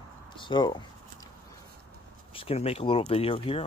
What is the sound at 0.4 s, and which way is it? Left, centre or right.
Speech, centre.